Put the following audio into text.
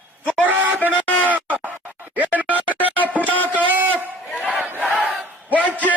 जोरात म्हणा, येणाऱ्या पुढच्या काळात वंचित.